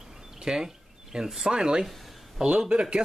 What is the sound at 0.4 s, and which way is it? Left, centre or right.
Speech, centre.